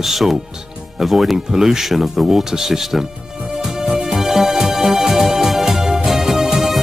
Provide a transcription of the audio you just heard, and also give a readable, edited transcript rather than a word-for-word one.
Salt, avoiding pollution of the water system.